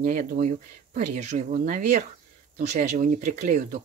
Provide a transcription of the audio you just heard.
Я думаю, порежу его наверх, потому что я же его не приклею до.